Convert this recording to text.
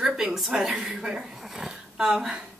Dripping sweat everywhere.